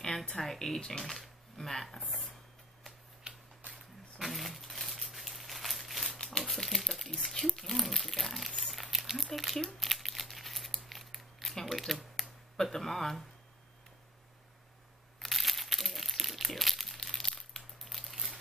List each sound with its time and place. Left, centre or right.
0.0 s speech: centre
3.3 s a sound: right
4.2 s a sound: centre
6.1 s crumpling: centre
6.4 s a sound: centre
7.2 s speech: centre
9.8 s crumpling: centre
11.5 s speech: centre
15.1 s crumpling: centre